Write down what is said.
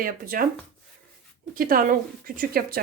Yapacağım. İki tane küçük yapacağım.